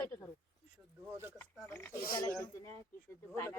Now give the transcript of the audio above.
शुद्धोदक स्नानं.